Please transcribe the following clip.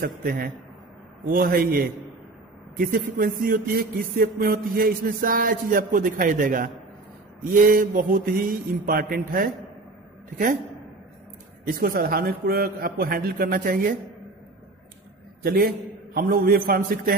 सकते हैं, वो है ये किसकी फ्रीक्वेंसी होती है, किस शेप में होती है, इसमें सारी चीज आपको दिखाई देगा। ये बहुत ही इंपॉर्टेंट है, ठीक है। इसको सावधानी पूर्वक आपको हैंडल करना चाहिए। चलिए हम लोग वेव फॉर्म सीखते हैं।